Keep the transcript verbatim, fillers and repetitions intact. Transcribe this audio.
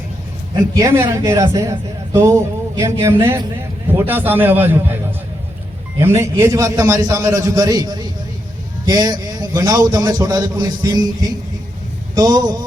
અને કેમ હેરાન કર્યા છે? તો કેમ કે એમને ખોટા સામે અવાજ ઉઠાવ્યા છે. એમને એ જ વાત તમારી સામે રજૂ કરી કે હું ગણાવું તમને છોટાઉદેપુરની સીમથી તો.